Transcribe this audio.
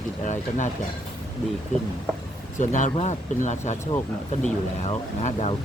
กิจอะไรก็น่าจะดีขึ้น ส่วนดาวราชเป็นราชาโชคเนี่ยก็ดีอยู่แล้วนะดาว